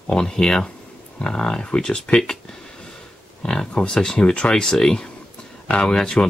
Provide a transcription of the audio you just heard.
On here, if we just pick conversation here with Tracy, we actually want